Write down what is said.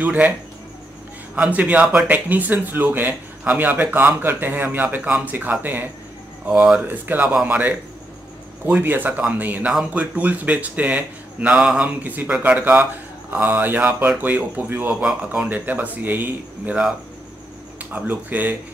है। हम सिर्फ यहाँ पर टेक्नीशियंस लोग हैं, हम यहाँ पे काम करते हैं, हम यहाँ पे काम सिखाते हैं और इसके अलावा हमारे कोई भी ऐसा काम नहीं है। ना हम कोई टूल्स बेचते हैं, ना हम किसी प्रकार का यहाँ पर कोई Oppo Vivo account देते हैं। बस यही मेरा आप लोग के।